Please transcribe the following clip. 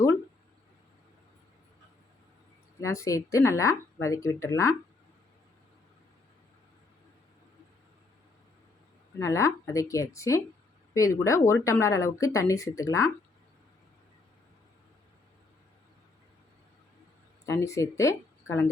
எல்லாம் சேர்த்து நல்லா வதக்கி விட்டுடலாம். நல்லா வதக்கியாச்சு. இப்போ இது கூட ஒரு டம்ளர் அளவுக்கு தண்ணி சேர்த்துக்கலாம். தண்ணி சேர்த்து கலந்து.